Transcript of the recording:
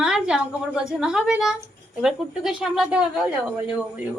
আর জামা কাপড় গোছানো হবে না, এবার কুট্টুকে সামলাতে হবে। ওলে বাবা, ওলে বাবা, ওলে।